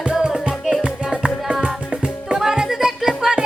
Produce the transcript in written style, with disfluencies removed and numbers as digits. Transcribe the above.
গো লাগে উড়া দুরা। তোমার যে দেখলে পরে।